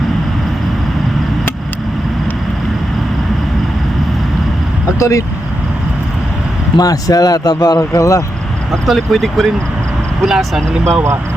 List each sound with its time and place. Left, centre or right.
4.9 s speech: left
6.8 s speech: left
8.7 s speech: centre